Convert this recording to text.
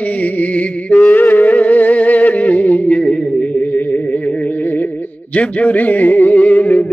तेरी जिब्रील।